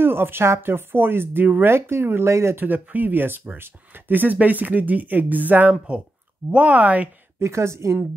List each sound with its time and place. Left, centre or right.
0.0 s speech: right
1.7 s speech: right
2.5 s speech: right
7.3 s speech: right